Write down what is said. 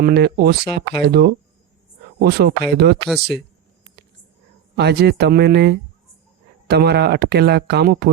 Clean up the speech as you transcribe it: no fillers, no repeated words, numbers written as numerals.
તમને ઓછો ફાયદો થશે. આજે તમને તમારા અટકેલા કામ પૂરા.